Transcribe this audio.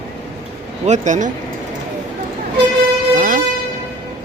ಹೋಗ್ತಾನೆ. ಹಾಂ.